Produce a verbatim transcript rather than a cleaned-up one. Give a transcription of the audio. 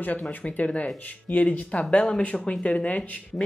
Projeto mexe com a internet e ele de tabela mexeu com a internet.